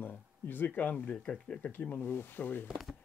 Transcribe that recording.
Язык Англии, каким он был в то время.